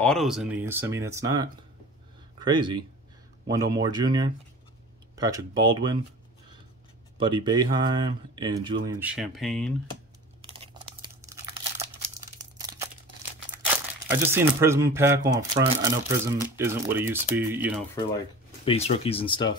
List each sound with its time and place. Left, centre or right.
0.0 s speech: centre
7.2 s speech: centre
8.8 s speech: centre
10.4 s tearing: centre
13.7 s speech: centre
18.7 s speech: centre